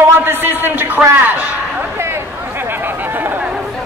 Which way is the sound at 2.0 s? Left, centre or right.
Right.